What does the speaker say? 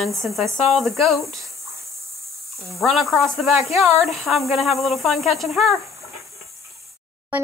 And since I saw the goat run across the backyard, I'm gonna have a little fun catching her.